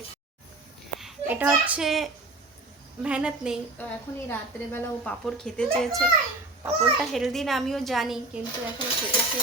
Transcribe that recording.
এটা হচ্ছে মেহনত নেই। তো এখন এই রাত্রেবেলা ও পাঁপড় খেতে চেয়েছে। পাঁপড়টা হেলদি না আমিও জানি, কিন্তু এখন খেতে চেয়েছে।